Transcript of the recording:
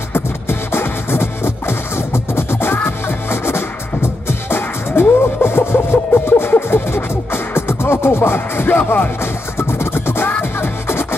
Oh my God!